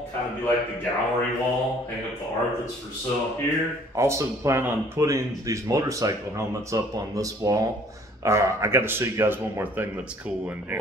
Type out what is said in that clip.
Kind of be like the gallery wall, hang up the art that's for sale here. Also plan on putting these motorcycle helmets up on this wall. I got to show you guys one more thing that's cool in here.